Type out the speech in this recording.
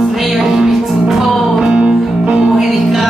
Friere ich mich zu Tod, wohin ich